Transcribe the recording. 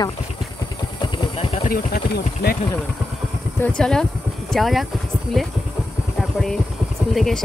তাড়াতাড়ি ওঠ, তাড়াতাড়ি ওঠ, লেট হয়ে যাবে। তো চলো যাওয়া যাক স্কুলে, তারপরে স্কুল থেকে এসে।